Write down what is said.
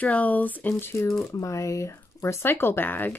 Drills into my recycle bag.